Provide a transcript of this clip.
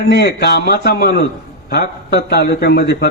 कामाचा माणूस फक्त तालुक्यामध्ये. फक्त.